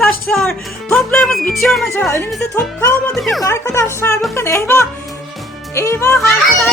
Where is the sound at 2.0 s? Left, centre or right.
Left.